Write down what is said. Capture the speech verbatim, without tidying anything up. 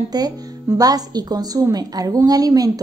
Vas y consume algún alimento.